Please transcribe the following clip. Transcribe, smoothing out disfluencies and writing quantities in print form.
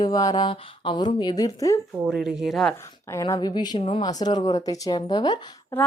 விடுவாரா? அவரும் எதிர்த்து போரிடுகிறார். ஏன்னா விபீஷணனும் அசுரர் குலத்தைச் சேர்ந்தவர்.